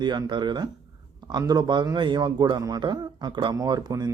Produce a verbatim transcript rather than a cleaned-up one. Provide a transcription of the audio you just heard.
అంటారు కదా, అందులో భాగంగా ఈమెకు కూడా అనమాట అక్కడ అమ్మవారు పూనింది.